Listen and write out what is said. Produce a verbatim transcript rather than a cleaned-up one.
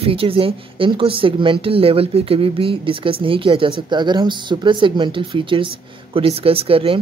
Features हैं, इनको segmental level पे कभी भी डिस्कस नहीं किया जा सकता। अगर हम सुप्रा सेगमेंटल फीचर्स को डिस्कस कर रहे हैं।